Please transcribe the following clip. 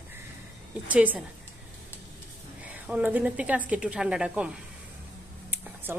ইচ্ছে হয়েছে না। অন্য দিনের থেকে আজকে একটু ঠান্ডাটা কম। চলো।